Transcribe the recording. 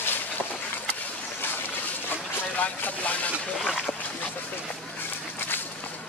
អត់មានថៃឡើងទឹកឡើងណាឃើញមានទឹកទេ។